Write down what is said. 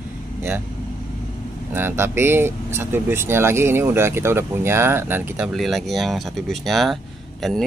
ya. Nah, tapi satu dusnya lagi ini kita udah punya, dan kita beli lagi yang satu dusnya. Dan ini